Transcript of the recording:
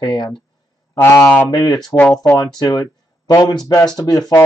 Hand. Maybe a 12th onto it. Bowman's Best will be the